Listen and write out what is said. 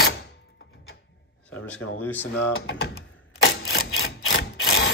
So I'm just gonna loosen up.